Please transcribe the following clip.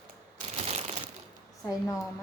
ใส่หน่อ